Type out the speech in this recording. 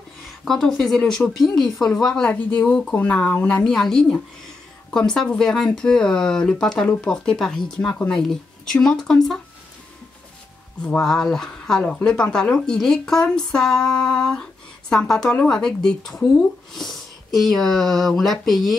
Quand on faisait le shopping, il faut le voir la vidéo qu'on a mis en ligne. Comme ça, vous verrez un peu le pantalon porté par Hikima, comment il est. Tu montes comme ça? Voilà. Alors, le pantalon, il est comme ça. C'est un pantalon avec des trous. Et on l'a payé.